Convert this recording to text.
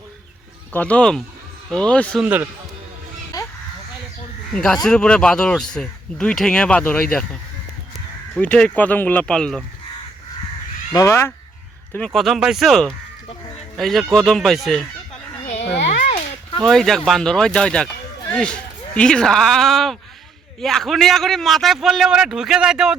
কদম, ও সুন্দর। গাছের উপরে বাদর উঠছে, দুই ঠেঙে বাদর। ওই দেখো, ওইটাই কদমগুলো পারলো। বাবা, তুমি কদম পাইছো? এই যে কদম পাইছে। ওই দেখ বান্দর, ওই দেখ, ওই দেখ। ইস, ই রাম, এখনই এখনই মাথায় পড়লে ওরা ঢুকে যাইতে।